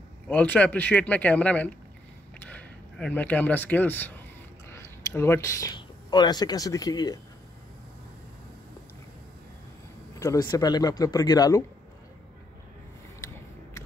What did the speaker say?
Also appreciate my camera man and my camera skills and what's. और ऐसे कैसे दिखेगी ये? चलो इससे पहले मैं अपने ऊपर गिरा लूँ।